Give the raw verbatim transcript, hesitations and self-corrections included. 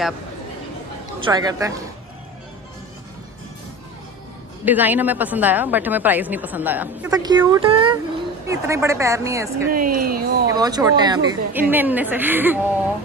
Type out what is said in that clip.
आप ट्राई करते हैं। डिज़ाइन हमें पसंद आया बट हमें प्राइस नहीं पसंद आया। कितना क्यूट है, इतने बड़े पैर नहीं है इसके, नहीं ये बहुत छोटे हैं अभी, इन्ने इन्ने से।